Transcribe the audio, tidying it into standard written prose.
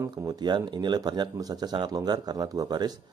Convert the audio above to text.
Kemudian ini lebarnya tentu saja sangat longgar karena dua baris.